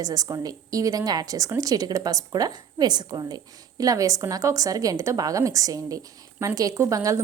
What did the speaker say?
వేసేసుకోండి. ఈ విధంగా యాడ్ చేసుకుని చిటికెడు పసుపు కూడా వేసుకోండి. ఇలా వేసుకున్నాక ఒకసారి గంటితో బాగా మిక్స్ చేయండి. మనకి ఎక్కువ బంగాళదుంప.